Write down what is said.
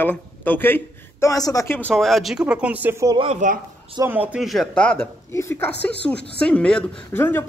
Tá ok? Então essa daqui, pessoal, é a dica para quando você for lavar sua moto injetada e ficar sem susto, sem medo. Jandir, eu